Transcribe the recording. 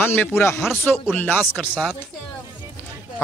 में पूरा हर्षो उल्लास कर साथ।